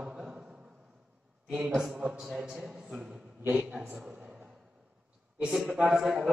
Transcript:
होगा? 3.660, यही आंसर हो जाएगा। इसी प्रकार से अगला।